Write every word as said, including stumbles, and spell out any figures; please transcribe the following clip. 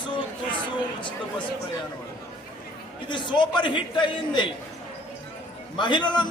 తుస్సు ఉచిత బస్సు ప్రయాణం. ఇది సూపర్ హిట్ అయ్యింది. మహిళలందరూ.